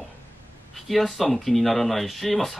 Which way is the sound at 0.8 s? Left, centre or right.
Centre.